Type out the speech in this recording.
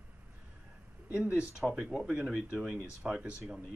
In this topic, what we're going to be doing is focusing on the